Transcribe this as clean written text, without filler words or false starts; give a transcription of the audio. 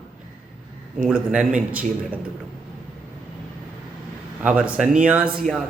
உங்களுக்கு நன்மை நிச்சயம் நடந்துவிடும். அவர் சன்னியாசியாக.